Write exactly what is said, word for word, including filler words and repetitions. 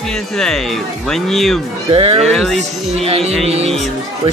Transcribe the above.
Today, when you barely, barely see, see any, any memes, memes.